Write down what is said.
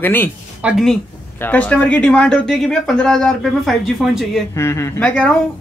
अग्नि। अग्नि। कस्टमर की डिमांड होती है कि भैया 15,000 रुपये में 5G phone चाहिए। मैं कह रहा हूँ।